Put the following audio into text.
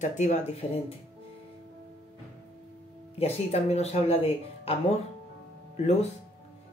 Diferente. Y así también nos habla de amor, luz.